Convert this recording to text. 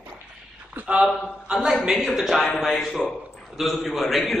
Unlike many of the Chai and Wai show, those of you who are regular.